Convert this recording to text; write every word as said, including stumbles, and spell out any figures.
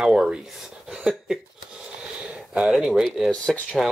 Powereath. At any rate, it has six channels.